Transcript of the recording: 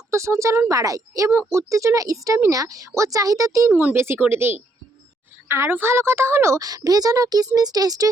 রক্ত সঞ্চালন বাড়ায় এবং উত্তেজনা, স্ট্যামিনা ও চাহিদা 3 গুণ বেশি করে দেয়। আরও ভালো কথা হলো, ভেজানো কিশমিশ।